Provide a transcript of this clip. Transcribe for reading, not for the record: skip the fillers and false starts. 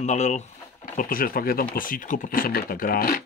Nalil, protože fakt je tam to sítko, proto jsem byl tak rád.